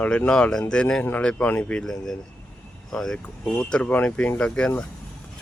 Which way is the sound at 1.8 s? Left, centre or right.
Centre.